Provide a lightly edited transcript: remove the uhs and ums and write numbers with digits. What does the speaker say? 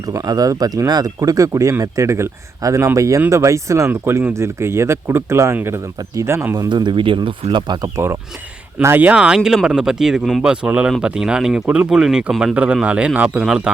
இருக்கும். அதாவது பார்த்திங்கன்னா அது கொடுக்கக்கூடிய மெத்தேடுகள், அது நம்ம எந்த வயசில் அந்த கோழி குஞ்சுகளுக்கு எதை கொடுக்கலாங்கிறத பற்றி தான் நம்ம வந்து இந்த வீடியோவில் வந்து ஃபுல்லாக பார்க்க போகிறோம். நான் ஏன் ஆங்கில மருந்தை பற்றி இதுக்கு ரொம்ப சொல்லலைன்னு பார்த்தீங்கன்னா, நீங்கள் குடல் புழு நீக்கம் பண்ணுறதுனாலே 40 நாள்.